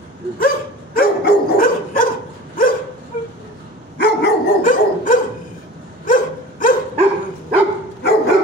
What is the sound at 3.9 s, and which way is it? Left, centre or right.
Dog, left.